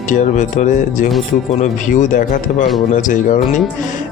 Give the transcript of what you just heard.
ভেতরে যেহেতু কোনো ভিউ দেখাতে পারবো না, সেই কারণেই।